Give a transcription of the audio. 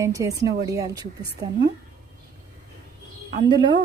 నేను చేసిన వడియాలు చూపిస్తాను. అందులో.